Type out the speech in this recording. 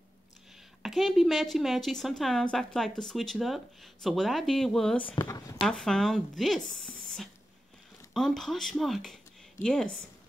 I can't be matchy-matchy. Sometimes I like to switch it up. So what I did was I found this on Poshmark. Yes.